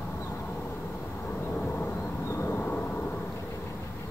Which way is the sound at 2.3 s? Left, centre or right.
Left.